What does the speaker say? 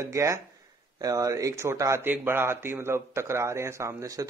लग गया है और एक छोटा हाथी एक बड़ा हाथी मतलब टकरा रहे हैं सामने से।